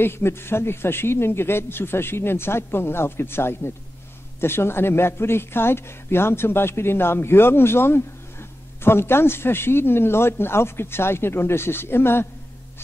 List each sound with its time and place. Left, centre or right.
0.0 s speech: left